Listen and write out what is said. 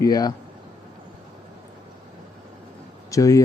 રૂપિયા. જોઈએ.